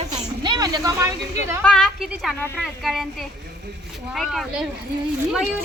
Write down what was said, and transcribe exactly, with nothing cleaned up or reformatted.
नाही म्हणले का मामी तुमची इथं? पहा किती छान वाटत आहेत काळ्यान ते. हाय का? मयुरी.